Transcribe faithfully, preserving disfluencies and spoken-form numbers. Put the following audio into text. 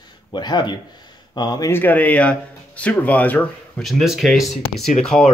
what have you. Um, and he's got a uh, supervisor, which in this case, you can see the collar.